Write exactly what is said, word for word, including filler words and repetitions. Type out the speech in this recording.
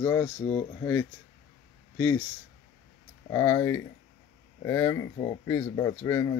Those who hate peace. I am for peace, but when